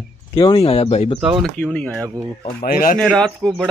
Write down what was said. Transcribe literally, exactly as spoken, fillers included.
क्यों नहीं आया भाई, बताओ ना, क्यों नहीं आया वो? और भाई उसने रात को बड़ा।